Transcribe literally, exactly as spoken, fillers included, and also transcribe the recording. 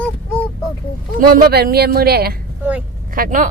ม่วนบ่ไปโรงเรียนมื้อแรกอะ มวย คักเนาะ.